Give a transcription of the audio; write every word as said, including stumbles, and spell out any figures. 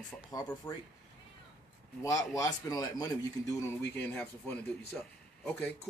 Harbor Freight. Why, why spend all that money when you can do it on the weekend and have some fun and do it yourself? Okay, cool.